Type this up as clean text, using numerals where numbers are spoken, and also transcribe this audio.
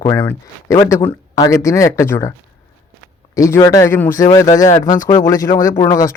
করে নেবেন। এবার দেখুন আগের দিনের একটা জোড়া, এই জোড়াটা একজন মুর্শিদাবাদের দাদা অ্যাডভান্স করে বলেছিল, আমাদের পুরোনো কাস্টমার।